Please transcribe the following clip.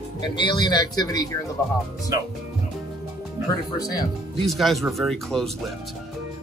And alien activity here in the Bahamas? No, no. You heard it firsthand. These guys were very closed-lipped.